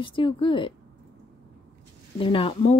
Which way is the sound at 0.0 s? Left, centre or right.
Centre.